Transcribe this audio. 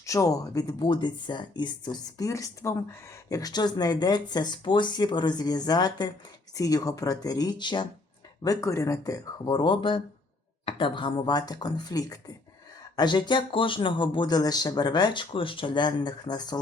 Що відбудеться із суспільством, якщо знайдеться спосіб розв'язати всі його протиріччя, викорінити хвороби та вгамувати конфлікти? А життя кожного буде лише вервечкою щоденних насолод.